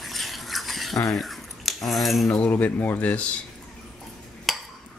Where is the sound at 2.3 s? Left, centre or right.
Centre.